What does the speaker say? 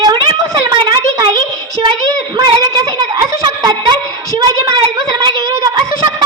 एवढे मुसलमान अधिकारी शिवाजी महाराजांच्या सैन्यात असू शकतात, तर शिवाजी महाराज मुसलमानाच्या विरोधात असू शकतात.